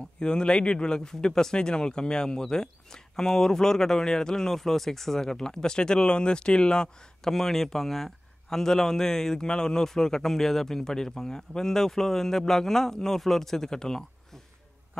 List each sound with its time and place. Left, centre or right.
0.2 s speech: centre